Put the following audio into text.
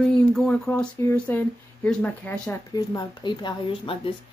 Going across here saying, here's my Cash App, here's my PayPal, here's my this.